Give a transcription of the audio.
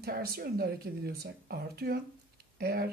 Tersi yönde hareket ediyorsak artı yön. Eğer